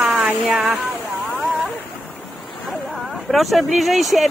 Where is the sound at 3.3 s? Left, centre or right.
Centre.